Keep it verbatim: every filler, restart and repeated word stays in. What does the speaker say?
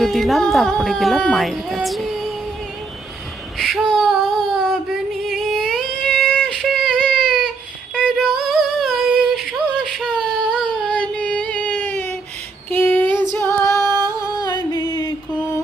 দিলাম, তারপরে গেলাম মায়ের কাছে। সব নিয়ে সে রয় শ্মশানে, কে জানে।